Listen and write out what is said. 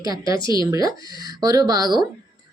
Attach ചെയ്യുമ്പോൾ ഓരോ ഭാഗവും.